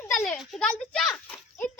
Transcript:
তাহলে তুই গাল দিচ্ছ?